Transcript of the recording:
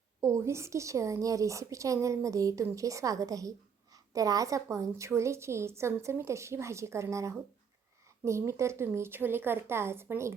ओवीस kitchen या recipe चॅनलमध्ये तुमचे स्वागत आहे. तर आज आपण छोलेची चमचमीत अशी भाजी करणार आहोत. नेहमी तर तुम्ही छोले करताच, पण.